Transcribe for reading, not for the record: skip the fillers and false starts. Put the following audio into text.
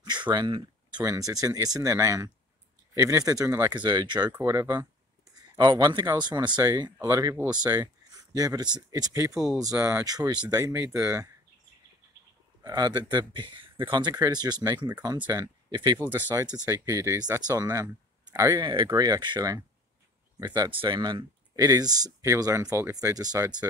Tren Twinz. It's in their name. Even if they're doing it like as a joke or whatever. Oh, one thing I also want to say, a lot of people will say, yeah, but it's people's choice. They made the content creators just making the content. If people decide to take PEDs, that's on them. I agree, actually, with that statement. It is people's own fault if they decide to.